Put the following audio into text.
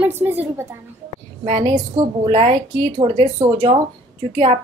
Comments में ज़रूर बताना। मैंने इसको बोला है कि थोड़ी देर सो जाओ, क्योंकि आप।